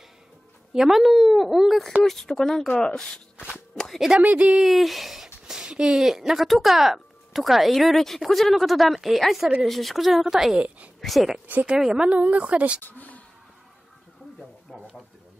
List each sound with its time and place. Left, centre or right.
0.7 s speech: centre
2.0 s speech: centre
3.7 s a sound: centre
4.2 s speech: right
4.6 s speech: centre
12.1 s speech: right
12.8 s a sound: left